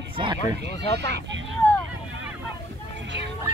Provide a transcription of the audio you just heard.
Soccer. Help out.